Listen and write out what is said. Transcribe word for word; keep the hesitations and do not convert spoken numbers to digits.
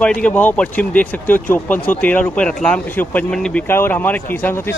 Quality के भाव पश्चिम देख सकते हो चौपन सौ तेरह रुपये रतलाम कृषि उपज मंडी बिका है। और हमारे किसान साथी।